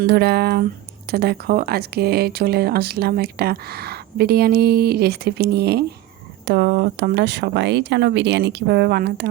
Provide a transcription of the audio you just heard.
বন্ধুরা, তো দেখো আজকে চলে আসলাম একটা বিরিয়ানি রেসিপি নিয়ে। তো তোমরা সবাই জানো বিরিয়ানি কীভাবে বানাতে।